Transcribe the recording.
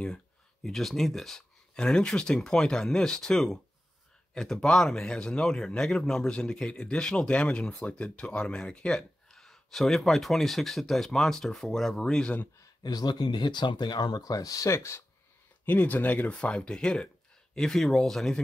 You just need this. And an interesting point on this, too, at the bottom it has a note here. Negative numbers indicate additional damage inflicted to automatic hit. So if my 26 hit dice monster, for whatever reason, is looking to hit something armor class 6, he needs a -5 to hit it. If he rolls anything